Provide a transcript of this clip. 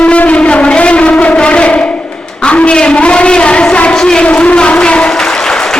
வேண்டும் என்ற ஒரே நோக்கத்தோடு அங்கே மோடி அரசாட்சியை உருவாக்க.